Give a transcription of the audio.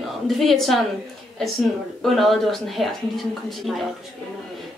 Men det er fordi, at sådan under øjet, det var sådan her, sådan ligesom concealer. Nej, du skal under.